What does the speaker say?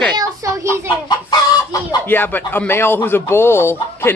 Male, so he's a steal. Yeah, but a male who's a bull can